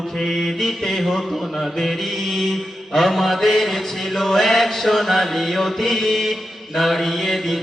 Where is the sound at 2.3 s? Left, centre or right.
Centre.